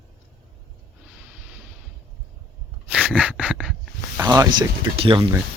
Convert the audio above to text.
아, 이 새끼도 귀엽네.